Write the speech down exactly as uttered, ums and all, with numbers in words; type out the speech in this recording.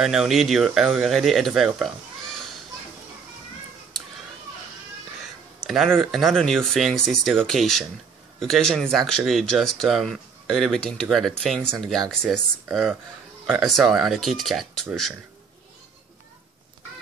No need, you're already a developer. Another another new thing is the location. Location is actually just um, a little bit integrated things on the Galaxy S, uh, uh, sorry, on the KitKat version.